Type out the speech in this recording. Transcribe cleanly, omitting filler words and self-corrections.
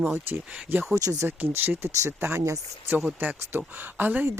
Я хочу закінчити читання з цього тексту, але